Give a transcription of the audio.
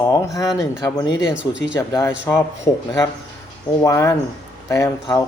2 5 1 ครับ วันนี้เด่นสุดที่จับได้ชอบ 6 นะครับ เมื่อวานแต้มเท่า